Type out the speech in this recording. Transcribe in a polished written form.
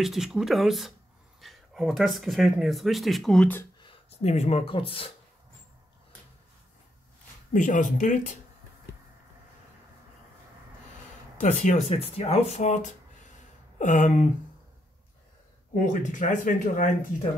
Richtig gut aus. Aber das gefällt mir jetzt richtig gut. Das nehme ich mal kurz mich aus dem Bild. Das hier ist jetzt die Auffahrt hoch in die Gleiswendel rein, die dann